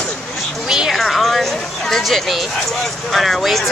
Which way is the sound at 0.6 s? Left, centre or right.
Centre.